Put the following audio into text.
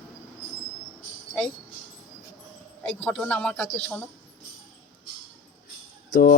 এই এই ঘটনা আমার কাছে শোনো। তো।